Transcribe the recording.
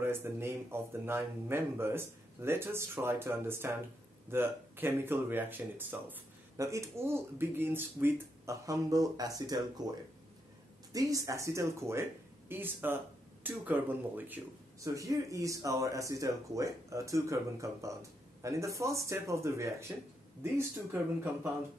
The name of the 9 members, let us try to understand the chemical reaction itself. Now it all begins with a humble acetyl-CoA. This acetyl-CoA is a 2-carbon molecule. So here is our acetyl-CoA, a 2-carbon compound. And in the first step of the reaction, these 2-carbon compound